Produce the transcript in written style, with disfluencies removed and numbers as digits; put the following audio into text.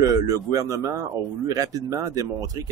Le gouvernement a voulu rapidement démontrer.